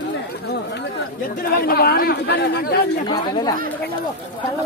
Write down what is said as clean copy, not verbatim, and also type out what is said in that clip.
ఎద్దులు.